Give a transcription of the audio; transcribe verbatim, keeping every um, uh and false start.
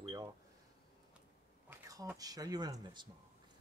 We are. I can't show you around this, Mark.